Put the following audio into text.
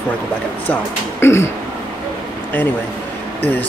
Before I go back outside. Anyway, it is.